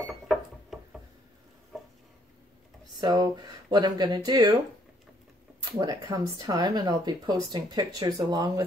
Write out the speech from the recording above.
So what I'm going to do when it comes time, and I'll be posting pictures along with